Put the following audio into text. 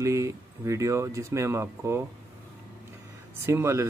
Video जिसमें हम आपको सिम वाले।